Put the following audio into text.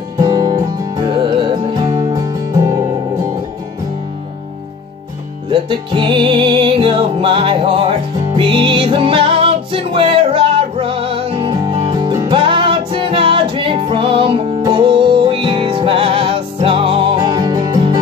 Good. Oh. Let the king of my heart be the mountain where I run, the fountain I drink from, oh, he's my song.